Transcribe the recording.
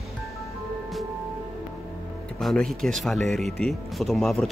Και πάνω έχει και σφαλερίτη, αυτό το μαύρο.